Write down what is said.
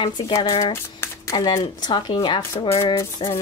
Together and then talking afterwards. And